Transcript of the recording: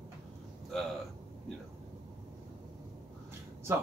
You know. So.